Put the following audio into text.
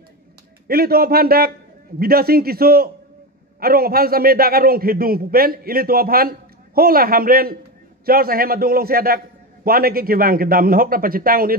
Ilitum aphan dak Bidya Sing Tisso arong aphan sitame dak arong thedung pu pen ilitum aphan hala Hamren Church ahem adung alongsi hadak pu-an ke kevang kedam nahok ta pachetang un-e.